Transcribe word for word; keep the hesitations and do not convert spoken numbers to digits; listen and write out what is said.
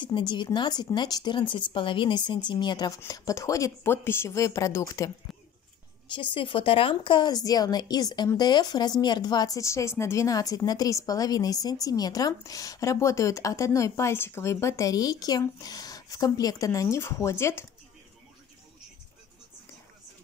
На девятнадцать на четырнадцать с половиной сантиметров. Подходит под пищевые продукты. Часы фоторамка сделаны из эм дэ эф, размер двадцать шесть на двенадцать на три с половиной сантиметра. Работают от одной пальчиковой батарейки. В комплект она не входит.